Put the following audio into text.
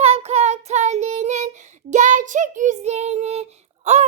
Karakterlerinin gerçek yüzlerini.